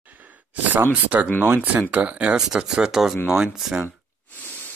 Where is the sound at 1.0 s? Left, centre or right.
Right; by 3.8 s centre.